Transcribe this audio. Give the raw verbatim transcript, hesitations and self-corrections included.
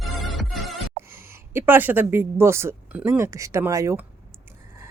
ഇപ്രാവശ്യത്തെ big boss നിങ്ങൾക്കിഷ്ടമായോ?